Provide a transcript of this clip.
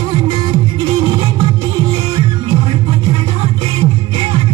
ৰিণিয়াই মাতিলে। বৰপথাৰতে।